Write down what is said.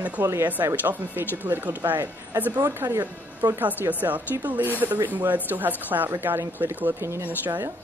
The Quarterly Essay, which often featured political debate. As a broadcaster yourself, do you believe that the written word still has clout regarding political opinion in Australia?